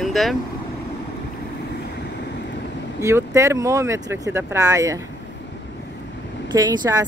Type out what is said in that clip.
Linda. E o termômetro aqui da praia. Quem já